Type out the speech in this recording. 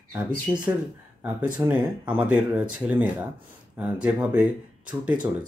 বিসিএসের পেছনে আমাদের ছেলেমেয়েরা যেভাবে ছুটে চলেছে।